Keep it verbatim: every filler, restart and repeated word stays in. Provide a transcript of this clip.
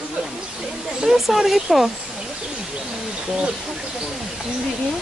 I saw the hippo.